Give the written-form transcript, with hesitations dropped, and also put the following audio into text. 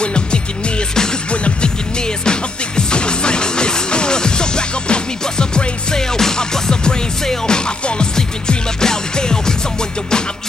When I'm thinking this, cause when I'm thinking this, I'm thinking suicidal this. So back up off me, bust a brain cell. I bust a brain cell. I fall asleep and dream about hell. Some wonder why I'm